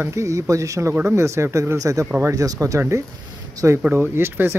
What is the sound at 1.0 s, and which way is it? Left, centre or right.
Speech, right.